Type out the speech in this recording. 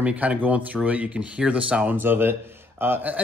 Me kind of going through it. You can hear the sounds of it. I